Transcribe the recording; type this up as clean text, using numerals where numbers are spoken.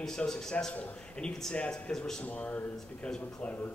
So successful? And you could say it's because we're smart, or it's because we're clever.